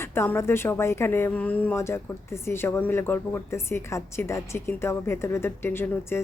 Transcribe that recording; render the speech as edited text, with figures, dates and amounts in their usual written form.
তো আমরা তো সবাই এখানে মজা করতেছি, সবাই মিলে গল্প করতেছি, খাচ্ছি দাচ্ছি, কিন্তু আবার ভেতর ভেতর টেনশন হচ্ছে।